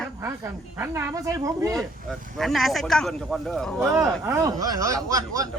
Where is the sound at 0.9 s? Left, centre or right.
Right.